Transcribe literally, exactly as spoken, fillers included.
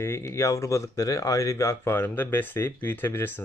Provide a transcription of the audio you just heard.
Yavru balıkları ayrı bir akvaryumda besleyip büyütebilirsiniz.